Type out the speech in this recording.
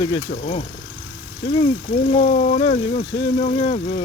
되겠죠. 지금 공원에 지금 세 명의 그